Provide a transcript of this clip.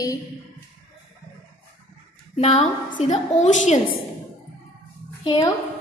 Now see the oceans. Here.